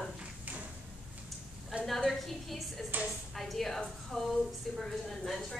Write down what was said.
Another key piece is this idea of co-supervision and mentoring.